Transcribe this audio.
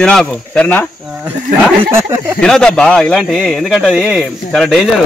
తినాకు, సరేనా? తినొద్దబ్బా ఇలాంటి, ఎందుకంటే అది చాలా డేంజర్.